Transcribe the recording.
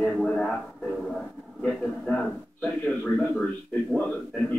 Then went out to get this done. Sanchez remembers it wasn't an